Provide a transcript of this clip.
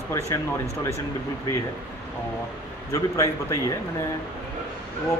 Transportation और installation बिल्कुल free है और जो भी प्राइस बताई है मैंने वो।